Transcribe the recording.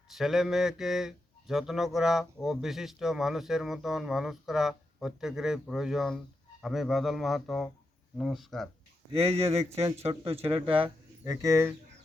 ছেলে মেয়েকে যত্ন করা ও বিশিষ্ট মানুষের মতন মানুষ করা প্রত্যেকেরই প্রয়োজন। আমি বাদল মাহাতো, নমস্কার। এই যে দেখছেন ছোট্ট ছেলেটা, একে।